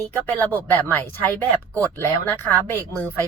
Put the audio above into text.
นี่ก็เป็นระบบแบบใหม่ใช้แบบกดแล้วนะคะ เบรกมือไฟ